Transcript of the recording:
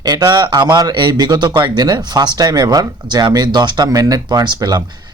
এটা আমার এই বিগত কয়েকদিনে first time ever যে আমি 10টা মেননেট পয়েন্টস পেলাম।